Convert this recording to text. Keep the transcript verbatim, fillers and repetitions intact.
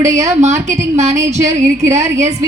Marketing manager இருக்கிறார். S.